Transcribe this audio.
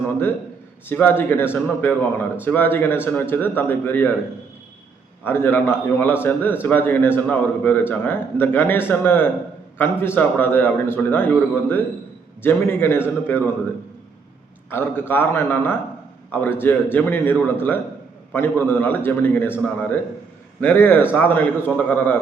வந்து சிவாஜி கணேசன் பேர் வாங்கினார். சிவாஜி கணேசன் வச்சது தந்தை பெரியார், அறிஞர் அண்ணா, இவங்கெல்லாம் சேர்ந்து சிவாஜி கணேசன் அவருக்கு பேர் வச்சாங்க. இந்த கணேசன்னு கன்ஃபியூஸ் ஆகக்கூடாது அப்படின்னு சொல்லி தான் இவருக்கு வந்து ஜெமினி கணேசன் பேர் வந்தது. அதற்கு காரணம் என்னன்னா, அவர் ஜெமினி நிறுவனத்தில் பணிபுரிந்ததுனால ஜெமினி கணேசன் ஆனார். நிறைய சாதனைகளுக்கு சொந்தக்காரராக.